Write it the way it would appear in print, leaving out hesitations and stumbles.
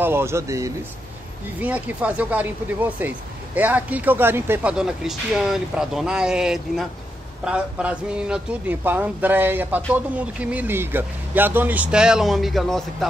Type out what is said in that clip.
A loja deles e vim aqui fazer o garimpo de vocês. É aqui que eu garimpei pra dona Cristiane, pra dona Edna, para as meninas tudinho, pra Andréia, pra todo mundo que me liga. E a dona Estela, uma amiga nossa que tá